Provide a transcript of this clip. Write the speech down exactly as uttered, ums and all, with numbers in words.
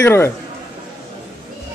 Выигрывает.